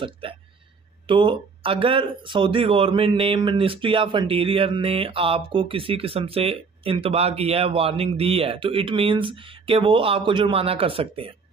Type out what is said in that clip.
सकता है। तो अगर सऊदी गवर्नमेंट ने, ministry of interior ने आपको किसी किस्म से इंतबाह किया है, वार्निंग दी है, तो it means कि वो आपको जुर्माना कर सकते हैं।